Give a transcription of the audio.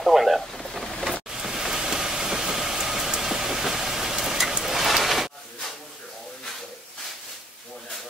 The window.